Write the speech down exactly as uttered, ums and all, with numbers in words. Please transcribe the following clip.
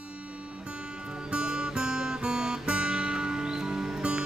(no speech)